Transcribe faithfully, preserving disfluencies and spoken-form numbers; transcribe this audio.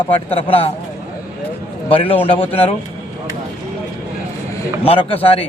Party తరఫున బరిలో ఉండబోతున్నారు. మరొకసారి.